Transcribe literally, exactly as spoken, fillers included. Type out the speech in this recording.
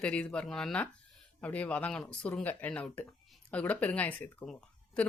தெரியுது பாருங்க, நல்லா அப்படியே வதங்கணும் சுருங்க எண்ணெய் விட்டு. அது கூட பெருங்காயம் சேர்த்துக்கோங்க. திரும்ப.